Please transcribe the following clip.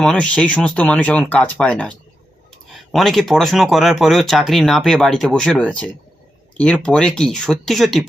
মানুষ, সেই সমস্ত মানুষ এখন কাজ পায় না। অনেকে পড়াশুনো করার পরেও চাকরি না পেয়ে বাড়িতে বসে রয়েছে। এরপরে কি সত্যি সত্যি?